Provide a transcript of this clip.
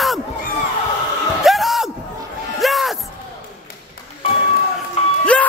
Get him! Yes! Yes!